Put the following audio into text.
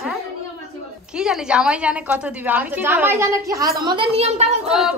কি জানি জামাই জানে কত দিবে, আমি কি জামাই জানে কি হাত, আমাদের নিয়মটা বলতে।